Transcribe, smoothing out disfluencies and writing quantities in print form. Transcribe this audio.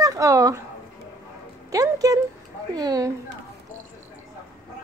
Oh. Ken, Ken.